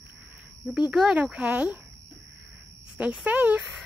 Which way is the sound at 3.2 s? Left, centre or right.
Centre.